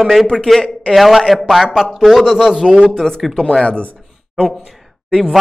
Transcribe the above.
Também porque ela é par para todas as outras criptomoedas. Então, tem